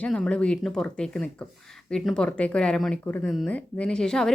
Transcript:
നമ്മൾ വീട്ടിന് പുറത്തേക്ക് നിൽക്കും. വീട്ടിന് പുറത്തേക്ക് ഒരു അരമണിക്കൂർ നിന്ന് ഇതിന് ശേഷം അവർ.